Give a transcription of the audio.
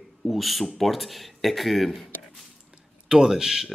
O suporte é que todas